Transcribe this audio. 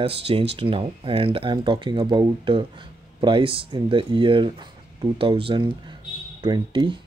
Has changed now, and I'm talking about price in the year 2020.